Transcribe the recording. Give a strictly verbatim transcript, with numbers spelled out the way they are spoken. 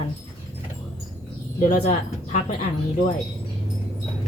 เดี๋ยวเราจะพักไว้อ่างนี้ด้วย